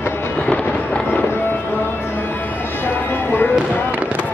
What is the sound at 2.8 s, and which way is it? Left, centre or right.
Music, left.